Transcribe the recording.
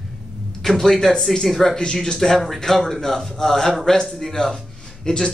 Complete that 16th rep because you just haven't recovered enough, haven't rested enough. It just